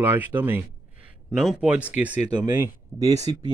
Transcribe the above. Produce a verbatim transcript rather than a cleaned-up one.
Também. Não pode esquecer também desse pino.